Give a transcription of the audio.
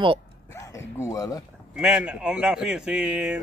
Var. God eller? Men om den finns i.